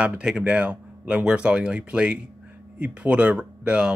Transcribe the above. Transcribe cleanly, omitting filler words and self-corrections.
To take him down. Let wherewithal, you know, he pulled the